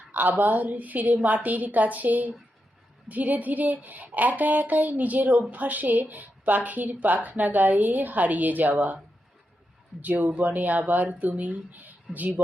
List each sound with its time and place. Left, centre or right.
0.1 s speech: right
10.0 s speech: right